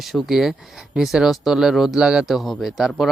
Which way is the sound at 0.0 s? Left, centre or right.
Centre.